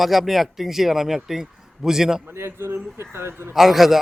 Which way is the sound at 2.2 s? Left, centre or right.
Right.